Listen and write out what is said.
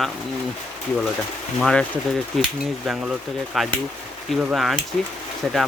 কী বলো ওটা, মহারাষ্ট্র থেকে কিশমিশ, ব্যাঙ্গালোর থেকে কাজু কীভাবে আনছি সেটা।